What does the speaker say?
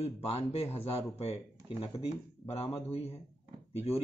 92,000 रुपये की नकदी बरामद हुई है। तिजोरी।